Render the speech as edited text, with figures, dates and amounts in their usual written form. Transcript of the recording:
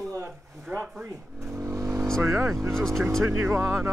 Drop free. So yeah, you just continue on.